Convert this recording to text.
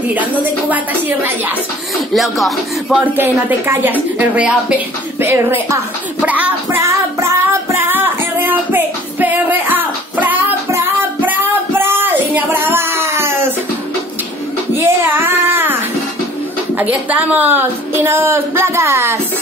Tirando de cubatas y rayas. Loco, ¿por qué no te callas? R-A-P, P-R-A, pra, pra, pra, pra, R-A-P, P-R-A, pra, pra, pra, pra, línea bravas. Yeah. Aquí estamos y nos placas.